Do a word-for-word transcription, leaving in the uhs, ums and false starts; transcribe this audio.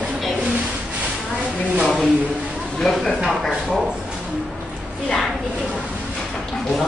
Nhưng mà mình lớn là sao càng tốt. Chứ làm gì chứ.